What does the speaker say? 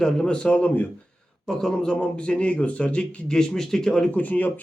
İlerleme sağlamıyor. Bakalım zaman bize neyi gösterecek ki geçmişteki Ali Koç'un yapacağı